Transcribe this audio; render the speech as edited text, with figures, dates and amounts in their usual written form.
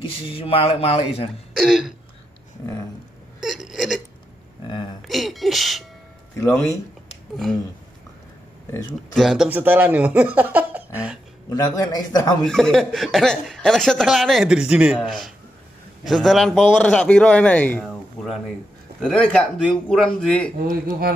Iki sisi malik-malik isan. Nah. Dilongi. Ya sudah. Diantem setelan nih. Nah, ngono aku enek ekstra mikir. Enek setelane di sini. Setelan power sak piro enek iki? Nah, ukurane. Jadi gak duwe ukuran duwe. Oh, iku.